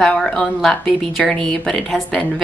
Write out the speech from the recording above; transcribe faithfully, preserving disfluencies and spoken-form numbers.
Our own lap baby journey, but it has been